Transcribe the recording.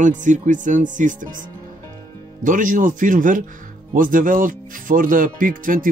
Circuits and Systems. The original firmware was developed for the PIC24